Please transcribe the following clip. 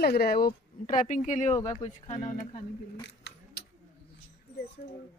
लग रहा है वो ट्रैपिंग के लिए होगा, कुछ खाना वाना खाने के लिए। जैसे।